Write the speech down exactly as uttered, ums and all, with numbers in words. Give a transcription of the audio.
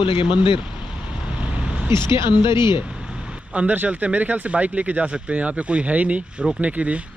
बोलेंगे मंदिर, इसके अंदर ही है। अंदर चलते हैं, मेरे ख्याल से बाइक लेके जा सकते हैं, यहाँ पे कोई है ही नहीं रोकने के लिए।